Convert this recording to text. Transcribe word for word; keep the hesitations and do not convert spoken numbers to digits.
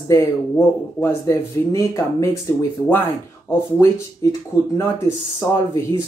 The was the vinegar mixed with wine, of which it could not solve his.